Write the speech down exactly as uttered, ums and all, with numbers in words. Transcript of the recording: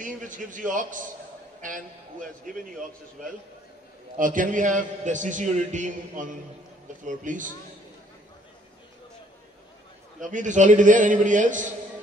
Team which gives you ox and who has given you ox as well. Uh, can we have the C C U D team on the floor, please? Navneet is already there. Anybody else?